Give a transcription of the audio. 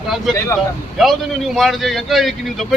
ಆಗ್ಬೇಕಂತ ಯಾವುದನ್ನು ನೀವು ಮಾಡದೆ ಏಕಾಏಕಿ ನೀವು.